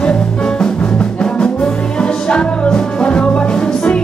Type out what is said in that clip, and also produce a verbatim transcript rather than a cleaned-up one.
And I'm moving in the shadows where nobody can see.